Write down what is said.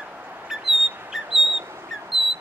(no speech)